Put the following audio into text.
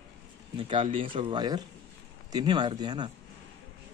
निकाल लिए सब वायर, तीन ही वायर दिया है ना।